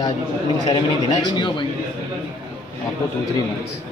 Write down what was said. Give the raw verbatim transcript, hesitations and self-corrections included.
आज opening ceremony थी ना इसकी, after two three months.